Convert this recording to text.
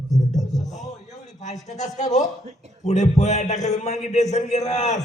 टाकस. हो, एवढी फास्ट कस काय भाऊ? पुढे पोया टाकत, मागे बेसन गेला.